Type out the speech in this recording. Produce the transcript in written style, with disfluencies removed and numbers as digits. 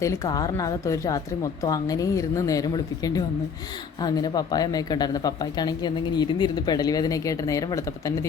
കാറിനകത്ത് ഒരു രാത്രി മൊത്തം അങ്ങനെ ഇരുന്ന് നേരം വെളുപ്പിക്കേണ്ടി വന്ന്. അങ്ങനെ പപ്പായ അമ്മയൊക്കെ ഉണ്ടായിരുന്നു. പപ്പായ്ക്കാണെങ്കിൽ എന്തെങ്കിലും ഇരുന്നിരുന്ന് പെടലി വേദനയൊക്കെ ആയിട്ട് നേരം വെളുത്തപ്പോൾ തന്നെ.